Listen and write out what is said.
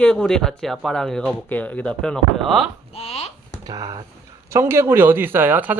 청개구리 같이 아빠랑 읽어볼게요. 여기다 펴놓고요. 네. 자, 청개구리 어디 있어요?